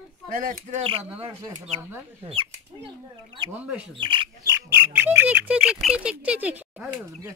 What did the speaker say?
Elektriğe benden, her şeysi benden. 15 lira. Çiçek çiçek çiçek çiçek. Hadi kızım gel.